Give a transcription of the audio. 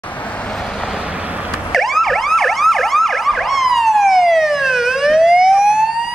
(no speech)